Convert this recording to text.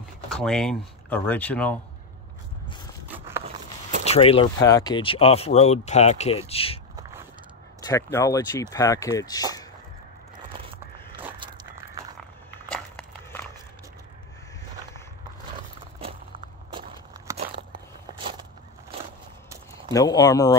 Clean, original. Trailer package, off-road package, technology package. No armor.